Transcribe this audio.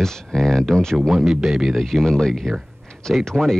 And Don't You Want Me Baby, the Human League here. It's 8:20.